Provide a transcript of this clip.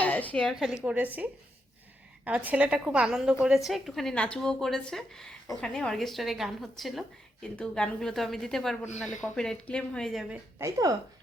Share খালি করেছি। আমার ছেলেটা খুব আনন্দ করেছে, একটুখানি নাচুও করেছে। ওখানে অর্কেস্ট্রারে গান হচ্ছিল, কিন্তু গানগুলো তো আমি দিতে পারবো না, নাহলে কপিরাইট ক্লেম হয়ে যাবে, তাই তো?